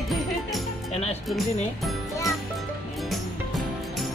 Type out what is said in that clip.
Enak es krim sini? Ya.